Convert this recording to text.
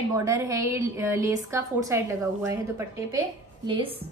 Border है ये less का, फोर साइड लगा हुआ है दुपट्टे पे लेस।